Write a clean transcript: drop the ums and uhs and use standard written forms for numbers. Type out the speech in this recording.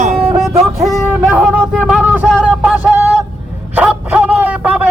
দুঃখী মেহনতি মানুষের পাশে সব সময় পাবে।